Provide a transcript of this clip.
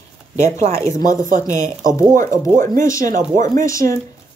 That plot is motherfucking abort, abort mission, abort mission.